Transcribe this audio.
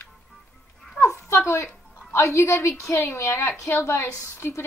Oh, fuck away. Are you gotta be kidding me? I got killed by a stupid